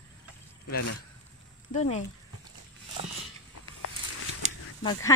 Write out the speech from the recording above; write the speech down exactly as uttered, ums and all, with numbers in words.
Wala na. Doon eh. Mag